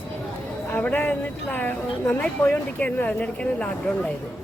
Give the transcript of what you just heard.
അവിടെ എന്നിട്ട് നന്നായി പോയോണ്ടിരിക്കുകയായിരുന്നു. അതിനിടയ്ക്കാണ് ലോക്ക്ഡൗൺ ഉണ്ടായത്.